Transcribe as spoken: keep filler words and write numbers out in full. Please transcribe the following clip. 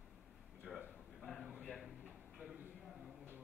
Muchas gracias, Jorge. Para anunciar. Claro que sí.